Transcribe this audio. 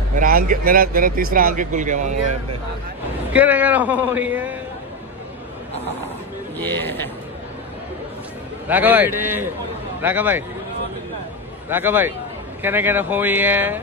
मेरा तीसरा आंख खुल गया मामू भाई अपने। क्या ये राघव भाई, राघव भाई, राघव भाई, कहने कहने हो ये।